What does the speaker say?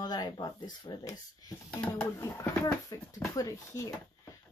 That I bought this for this, and it would be perfect to put it here.